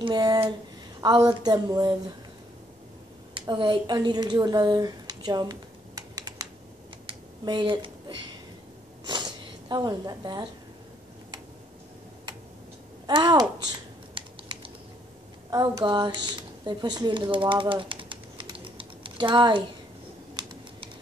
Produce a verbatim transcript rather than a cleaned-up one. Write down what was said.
Man, I'll let them live. Okay, I need to do another jump. Made it. That wasn't that bad. Ouch! Oh gosh, they pushed me into the lava. Die.